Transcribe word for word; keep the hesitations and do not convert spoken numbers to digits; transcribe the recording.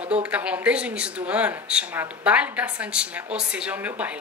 Que tá rolando desde o início do ano, chamado Baile da Santinha, ou seja, é o meu baile.